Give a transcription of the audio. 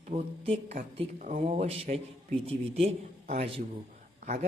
প্রত্যেক কার্তিক অমাবস্যায় পৃথিবীতে আসব।